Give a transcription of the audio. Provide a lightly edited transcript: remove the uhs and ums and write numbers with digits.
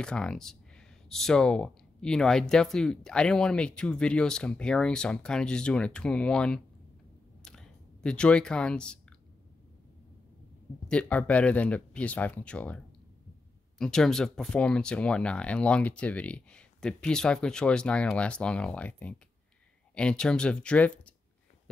Joy-Cons. So, you know, I didn't want to make two videos comparing, so I'm kind of just doing a 2-in-1. The Joy-Cons are better than the PS5 controller in terms of performance and whatnot and longevity. The PS5 controller is not going to last long at all, I think. And in terms of drift,